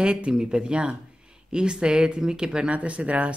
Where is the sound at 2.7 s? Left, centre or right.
Right.